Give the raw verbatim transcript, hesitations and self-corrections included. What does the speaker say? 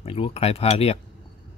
ไม่รู้ใครพาเรียก